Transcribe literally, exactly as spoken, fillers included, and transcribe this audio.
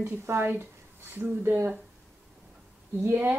Identified through the year.